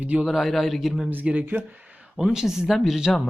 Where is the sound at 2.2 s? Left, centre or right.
Centre.